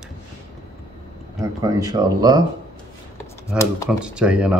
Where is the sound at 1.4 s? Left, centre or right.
Centre.